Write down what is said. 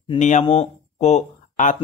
नियमों को।